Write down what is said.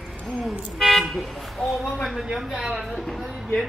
Ô, mà mình nhóm ra là nó dễ.